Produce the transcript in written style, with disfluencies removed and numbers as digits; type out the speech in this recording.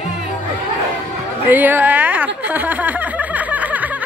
Iya.